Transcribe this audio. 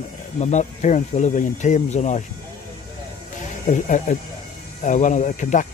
My parents were living in Thames, and one of the conductor.